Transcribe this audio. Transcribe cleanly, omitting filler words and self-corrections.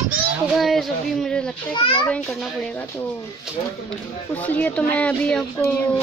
तो गाइस अभी मुझे लगता है कि व्लॉग एंड करना पड़ेगा, तो उसलिए तो मैं अभी आपको।